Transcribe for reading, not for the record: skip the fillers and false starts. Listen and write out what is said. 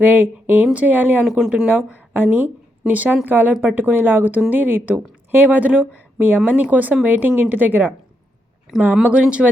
రే ఏం చేయాలి అనుకుంటున్నావు అని నిశాంత్ కాలర్ పట్టుకుని లాగుతుంది రీతు. హే వదులు, మీ అమ్మ నీ కోసం వెయిటింగ్ ఇంటి దగ్గర. మా అమ్మ గురించి.